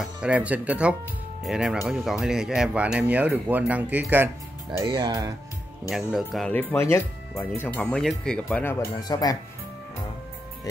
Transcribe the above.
Tới đây em xin kết thúc. Thì anh em nào có nhu cầu hãy liên hệ cho em, và anh em nhớ đừng quên đăng ký kênh để nhận được clip mới nhất và những sản phẩm mới nhất khi gặp ở bên shop em.